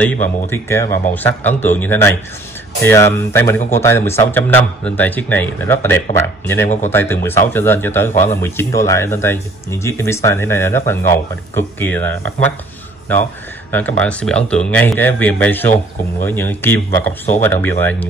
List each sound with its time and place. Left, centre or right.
0.0 s speech: centre
8.1 s speech: left
8.4 s speech: centre
12.1 s speech: right
13.7 s speech: centre